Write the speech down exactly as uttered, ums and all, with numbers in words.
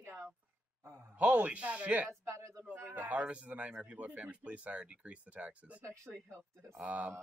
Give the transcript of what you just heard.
No. Holy That's better. shit! That's better than what we had. The harvest is a nightmare. People are famished. Please, sire, decrease the taxes. That actually helped us. Um,